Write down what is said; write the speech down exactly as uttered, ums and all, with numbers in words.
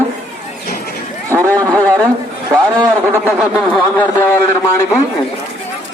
సూర్యవంశ గారు వారి వారి కుటుంబ సభ్యులు స్వామివారి దేవాలయ నిర్మాణానికి.